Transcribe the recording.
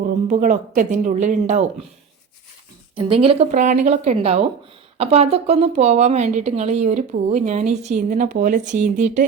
ഉറുമ്പുകളൊക്കെ ഇതിന്റെ ഉള്ളിലുണ്ടാവും, എന്തെങ്കിലുമൊക്കെ പ്രാണികളൊക്കെ ഉണ്ടാവും. അപ്പോൾ അതൊക്കെ ഒന്ന് പോവാൻ വേണ്ടിയിട്ട് നിങ്ങൾ ഈ ഒരു പൂവ് ഞാൻ ഈ ചീന്തിന പോലെ ചീന്തിയിട്ട്.